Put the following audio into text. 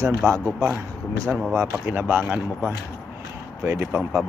Bago pa, kung minsan mapapakinabangan mo pa. Pwede pang.